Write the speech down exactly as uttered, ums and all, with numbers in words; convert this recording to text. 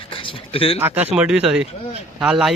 आकाश Madavi, sorry. हा live.